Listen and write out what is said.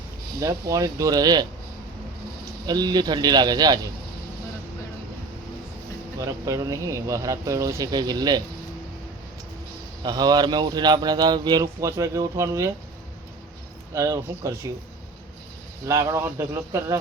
પાણી જ ઢોરે છે, એટલી ઠંડી લાગે છે આજે. બરફ પડ્યો નહીં, વહરાત પડ્યો છે કંઈક. એટલે સવાર મેં ઉઠીને આપણે તો વહેલું 5 વાગે ઉઠવાનું છે. અરે શું કરશું? લાકડો ઢગલો જ કરી.